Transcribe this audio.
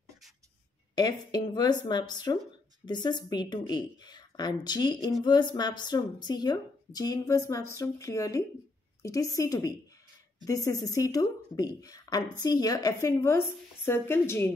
F inverse maps from, this is B to A, and G inverse maps from, see here, G inverse maps from clearly it is C to B. This is C to B, and see here F inverse circle G.